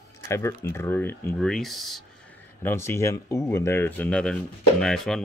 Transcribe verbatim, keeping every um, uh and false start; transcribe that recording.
Hybert Reese. I don't see him. Ooh, and there's another nice one.